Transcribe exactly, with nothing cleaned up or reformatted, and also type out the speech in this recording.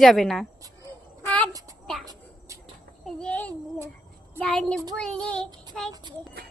যাবে না।